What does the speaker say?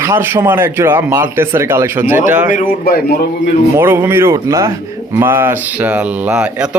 হার সমান একজোড়া মাল্টেসের কালেকশন, যেটা মরুভূমির উট ভাই, মরুভূমির উট। মরুভূমি রুট না? মাশাআল্লাহ, এত।